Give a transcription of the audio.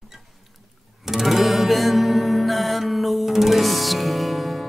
Bourbon and whiskey.